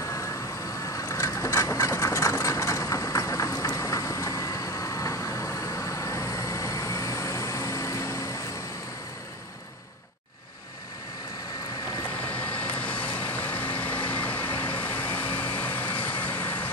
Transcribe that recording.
(no speech)